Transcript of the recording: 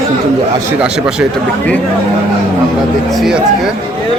শুনছেন যে 80-র আশেপাশে এটা বিক্রি আমরা দেখছি আজকে।